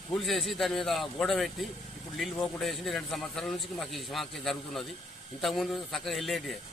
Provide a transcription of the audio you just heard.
కూల్చేసి దాని మీద గోడ పెట్టి ఇప్పుడు నీళ్లు పోకుండా చేసి 2 సంవత్సరాల నుంచి మాకు ఈ సమస్య జరుగుతున్నది. ఇంతకుముందు చక్కగా వెళ్ళేటి.